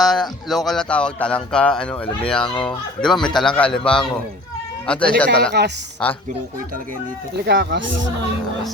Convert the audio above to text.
Local na tawag, talangka, ano, alimiango. Di ba may talangka, alimango? Ano siya, Alikakas. Ha? Durukoy talaga yan dito. Alikakas.